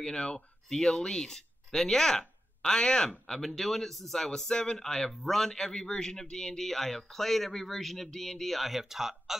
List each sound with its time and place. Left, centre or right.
0.0 s speech: centre